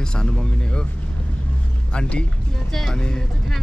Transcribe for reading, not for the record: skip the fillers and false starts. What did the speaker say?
सानो मम्मी नै हो, आन्टी। अनि।